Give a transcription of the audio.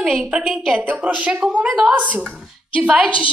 Também para quem quer ter o crochê como um negócio, que vai te